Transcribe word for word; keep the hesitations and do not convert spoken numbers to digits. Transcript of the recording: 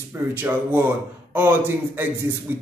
Spiritual world. All things exist.